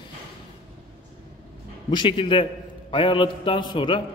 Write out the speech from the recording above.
Bu şekilde ayarladıktan sonra.